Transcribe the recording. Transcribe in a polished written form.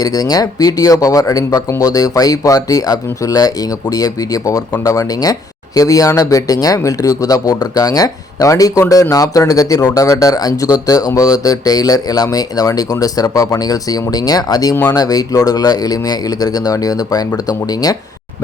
இருக்குதுங்க. PTO power அப்படின்னு பார்க்கும்போது 5 பார்ட்டி அப்படின்னு சொல்ல இயங்கக்கூடிய பிடிஓ பவர் கொண்ட வண்டிங்க. ஹெவியான பெட்டுங்க. மிலிட்ரி தான் போட்டிருக்காங்க. இந்த வண்டி கொண்டு 42 கத்தி ரொட்டாவேட்டர், 5 கொத்து 9 கொத்து டெய்லர் எல்லாமே இந்த வண்டி கொண்டு சிறப்பாக பணிகள் செய்ய முடியுங்க. அதிகமான வெயிட் லோடுகளை எளிமையாக இழுக்கிறதுக்கு இந்த வண்டி வந்து பயன்படுத்த முடியுங்க.